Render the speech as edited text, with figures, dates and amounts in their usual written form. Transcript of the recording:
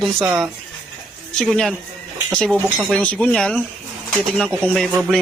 Dun sa sigunyal. Kasi bubuksan ko yung sigunyal, titignan ko kung may problema.